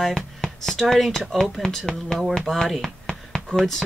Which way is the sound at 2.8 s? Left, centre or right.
Centre.